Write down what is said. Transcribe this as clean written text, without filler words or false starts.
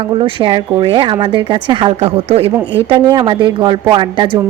গুলো শেয়ার করে আমাদের কাছে হালকা হতো এবং এটা নিয়ে আমাদের গল্প আড্ডা জমে।